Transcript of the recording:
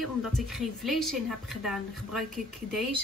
Omdat ik geen vlees in heb gedaan, gebruik ik deze.